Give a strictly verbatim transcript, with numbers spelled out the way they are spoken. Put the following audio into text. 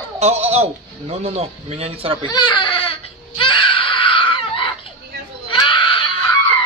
Ау, ау, ау! Ну-ну-ну, меня не царапай.